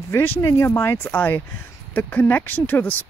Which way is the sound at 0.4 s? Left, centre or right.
Left.